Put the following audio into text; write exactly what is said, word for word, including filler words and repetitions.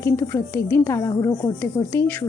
কিন্তু প্রত্যেক দিন তাড়াহুড়ো করতে করতেই শুরু।